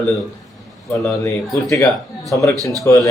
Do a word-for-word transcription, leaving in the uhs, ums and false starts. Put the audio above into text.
వాళ్ళు వాళ్ళని పూర్తిగా సంరక్షించుకోవాలి.